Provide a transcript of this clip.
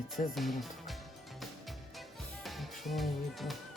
Це зародок. Якщо вам видно.